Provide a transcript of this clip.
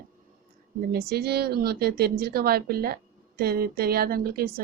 இந்த மெசேஜ் உங்களுக்கு தெரிஞ்சிருக்க வாய்ப்பில்லை, தெரியாதவங்களுக்கு.